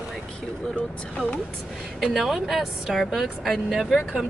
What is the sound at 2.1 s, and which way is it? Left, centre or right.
Speech, centre.